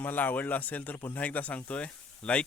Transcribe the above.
तुम्हाला आवडला असेल तर पुन्हा एकदा सांगतोय, लाईक.